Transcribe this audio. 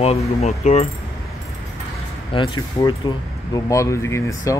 Módulo do motor, antifurto do módulo de ignição.